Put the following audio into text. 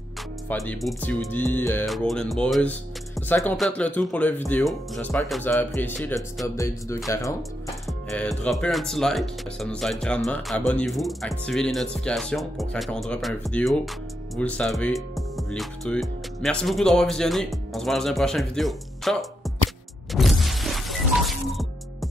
Faire des beaux petits hoodies, Rollin' Boys. Ça complète le tout pour la vidéo. J'espère que vous avez apprécié le petit update du 240. Droppez un petit like, ça nous aide grandement. Abonnez-vous, activez les notifications pour quand on drop une vidéo, vous le savez, vous l'écoutez. Merci beaucoup d'avoir visionné. On se voit dans une prochaine vidéo. Ciao!